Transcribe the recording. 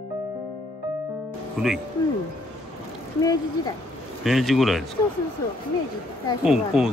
古い。うん。明治時代。明治ぐらいですか。そうそうそう。明治大正。こう。